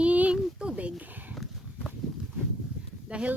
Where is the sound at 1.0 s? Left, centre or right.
Right.